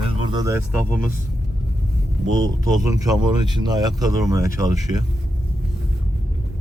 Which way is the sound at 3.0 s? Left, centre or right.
Centre.